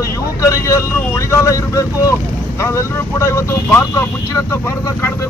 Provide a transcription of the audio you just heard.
ಯುವಕರಿಗೆ ಎಲ್ಲರೂ ಉಳಿಗಾಲ ಇರಬೇಕು. ನಾವೆಲ್ಲರೂ ಕೂಡ ಇವತ್ತು ಭಾರತ ಮುಂಚಿನಂತ ಭಾರತ ಕಾಣಬೇಕು.